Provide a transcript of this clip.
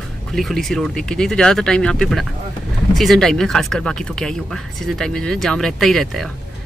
खुली खुली सी रोड देख के। नहीं तो ज़्यादातर टाइम यहाँ पे बड़ा सीजन टाइम है खासकर, बाकी तो क्या ही होगा, सीजन टाइम में जो है जाम रहता ही रहता है।